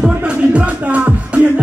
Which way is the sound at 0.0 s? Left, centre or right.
Centre.